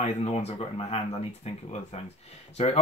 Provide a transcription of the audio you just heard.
than the ones I've got in my hand. I need to think of other things. So it